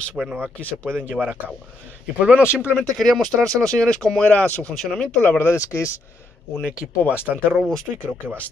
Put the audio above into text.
Bueno, aquí se pueden llevar a cabo. Y pues bueno, simplemente quería mostrárselos, señores, cómo era su funcionamiento. La verdad es que es un equipo bastante robusto y creo que bastante.